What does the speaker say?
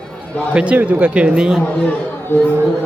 खंयची तुका खेळणी?